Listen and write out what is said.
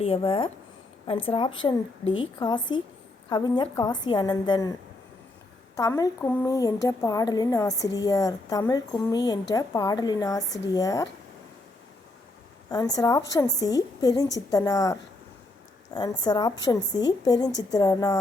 பாடியவர்? Answer option D கவிஞர் காசி அனந்தன். தமிழ் கும்மி என்ற பாடலின் ஆசிரியர்? தமிழ் கும்மி என்ற பாடலின் ஆசிரியர்? Answer option C Perunchithanar. Answer option C Perunchithanar.